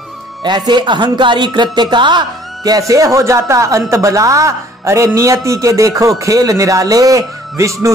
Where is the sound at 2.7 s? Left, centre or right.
Right.